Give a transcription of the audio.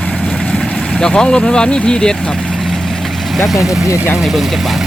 เจ้าของรถเพิ่นว่ามีทีเด็ดครับ จักเป็นเพิ่นเฮ็ดหยังให้เบิ่งจักบาท